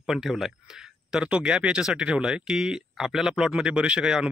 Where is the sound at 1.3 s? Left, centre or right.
Right.